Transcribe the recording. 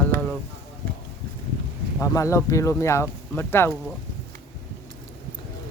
လုပ်လို့ ဘာမှလုပ်ပေးလို့မရ မတတ်ဘူးပေါ့။